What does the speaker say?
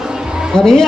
ตอนนี้